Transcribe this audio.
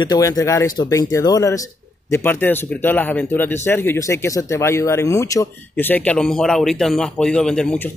Yo te voy a entregar estos $20 de parte del suscriptor Las Aventuras de Sergio. Yo sé que eso te va a ayudar en mucho. Yo sé que a lo mejor ahorita no has podido vender muchos.